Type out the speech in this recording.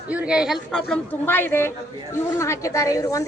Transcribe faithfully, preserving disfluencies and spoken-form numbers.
ಇವ್ರಿಗೆ health problem ತುಂಬಾ ಇದೆ, ಇವ್ರನ್ನ ಹಾಕಿದ್ದಾರೆ. ಇವ್ರು ಒಂದು.